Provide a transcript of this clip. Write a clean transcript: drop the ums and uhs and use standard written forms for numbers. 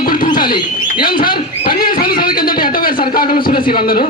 గుర్తించాలి. ఏం సార్, 12 సంవత్సరాల కిందట ఎట్టపోయారు సార్ కాకర్ల సురేష్ వీళ్ళందరూ?